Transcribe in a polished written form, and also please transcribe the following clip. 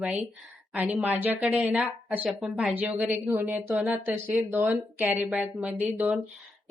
बाई. आणि माझ्याकडे आहे ना, असे आपण भाजी वगैरे घेऊन येतो ना, तसे दोन कॅरी बॅग मध्ये दोन.